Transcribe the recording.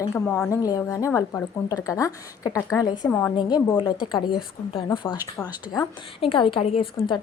ఇంకా మార్నింగ్ లేవగానే వాళ్ళు పడుకుంటారు కదా, ఇంకా టక్కన లేచి మార్నింగే బోర్లు అయితే కడిగేసుకుంటాను ఫాస్ట్ ఫాస్ట్గా. ఇంకా అవి కడిగేసుకున్న తర్వాత.